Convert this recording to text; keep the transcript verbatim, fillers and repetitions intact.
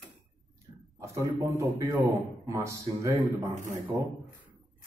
Αυτό λοιπόν το οποίο μας συνδέει με τον Παναθηναϊκό.